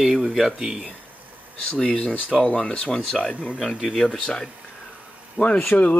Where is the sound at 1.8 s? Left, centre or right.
Left.